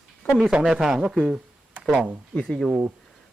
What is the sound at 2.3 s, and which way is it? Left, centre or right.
Speech, centre.